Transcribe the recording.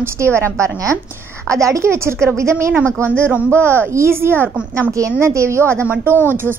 காமிச்சிட்டே வரேன் பாருங்கள். அது அடுக்கி வச்சிருக்கிற விதமே நமக்கு வந்து ரொம்ப ஈஸியாக இருக்கும். நமக்கு என்ன தேவையோ அதை மட்டும் சூஸ்.